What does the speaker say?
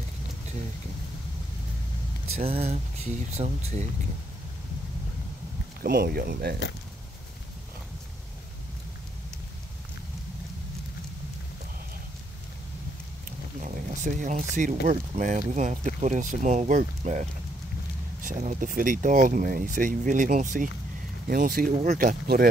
Ticking. Time keeps on ticking. Come on, young man. I don't know. I say I don't see the work, man. We're gonna have to put in some more work, man. Shout out to Philly Dog, man. He said he really don't see, he don't see the work I put in.